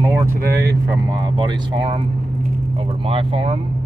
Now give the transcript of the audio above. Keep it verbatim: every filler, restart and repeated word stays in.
Ore today from uh, Buddy's farm over to my farm.